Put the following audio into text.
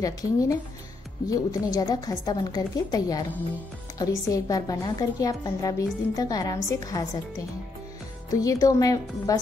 रखेंगे ना, ये उतने ज़्यादा खस्ता बन करके तैयार होंगे। और इसे एक बार बना करके आप 15-20 दिन तक आराम से खा सकते हैं। तो ये तो मैं बस।